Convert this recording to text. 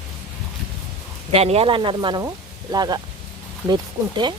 ధనియాలు అన్నది మనం ఇలాగా మెదుపుకుంటే.